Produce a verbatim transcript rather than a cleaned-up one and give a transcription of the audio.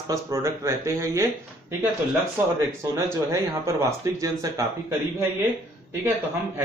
आसपास प्रोडक्ट रहते हैं ये, ठीक है। तो लक्स और रेक्सोना जो है यहाँ पर वास्तविक जीवन से काफी करीब है ये, ठीक है। तो हम।